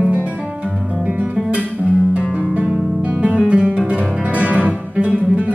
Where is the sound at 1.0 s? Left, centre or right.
Right.